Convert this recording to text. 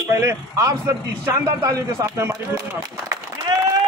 पहले आप सबकी शानदार तालियों के साथ में हमारी गुरु माँ।